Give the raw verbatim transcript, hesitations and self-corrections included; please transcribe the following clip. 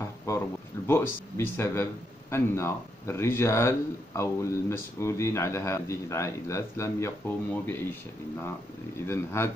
البؤس بسبب أن الرجال أو المسؤولين على هذه العائلات لم يقوموا بأي شيء. إذن هذا.